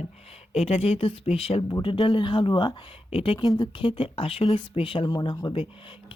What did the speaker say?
এটা যেহেতু স্পেশাল বুটের ডালের হালুয়া, এটা কিন্তু খেতে আসলে স্পেশাল মনে হবে।